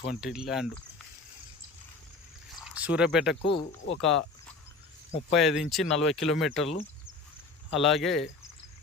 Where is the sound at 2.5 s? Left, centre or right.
Centre.